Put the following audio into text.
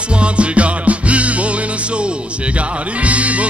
Swamp. She got evil in her soul. She got evil.